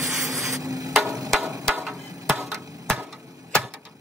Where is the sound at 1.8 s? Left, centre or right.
Centre.